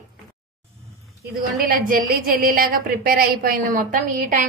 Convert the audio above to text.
ఇదిగోండి, ఇలా jelly jelly లాగా ప్రిపేర్ అయిపోయింది మొత్తం. ఈ టైం.